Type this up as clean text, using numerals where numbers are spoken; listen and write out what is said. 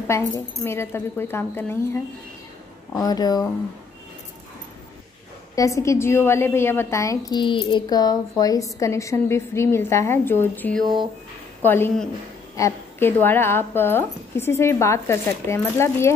पाएंगे, मेरा तभी कोई काम का नहीं है। और जैसे कि जियो वाले भैया बताएं कि एक वॉइस कनेक्शन भी फ्री मिलता है, जो जियो कॉलिंग ऐप के द्वारा आप किसी से भी बात कर सकते हैं। मतलब ये।